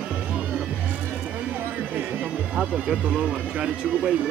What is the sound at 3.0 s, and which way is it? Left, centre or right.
Speech, right.